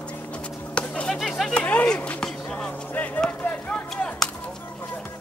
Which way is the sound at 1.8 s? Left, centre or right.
Centre.